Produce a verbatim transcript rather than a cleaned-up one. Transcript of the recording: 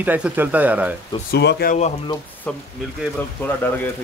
Type से चलता जा रहा है। तो सुबह क्या हुआ, हम लोग सब मिलके मतलब थोड़ा डर गए थे।